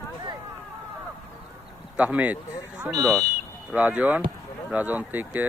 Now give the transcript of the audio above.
তাহমিদ, সুন্দর। রাজন, রাজন থেকে।